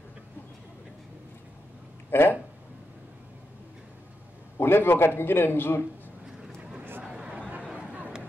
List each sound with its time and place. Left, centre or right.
2.0 s speech: left
4.6 s a man's voice: left
7.1 s a sound: centre